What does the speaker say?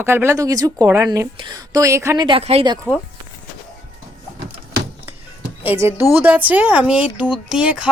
সকালবেলা তো কিছু করার নেই। তো এখানে দেখাই, দেখো এই যে দুধ আছে, আমি এই দুধ দিয়ে।